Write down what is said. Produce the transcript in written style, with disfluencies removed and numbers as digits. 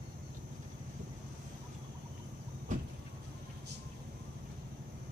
(no speech)